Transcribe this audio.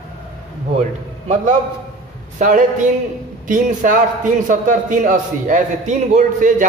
Volt, मतलब 3.5, 360, 370, 380, ऐसे 3 volt से।